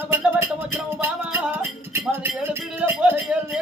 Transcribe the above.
కొండ పట్టం వచ్చినాము బామా, మనది ఏడు పీడిల పోలే.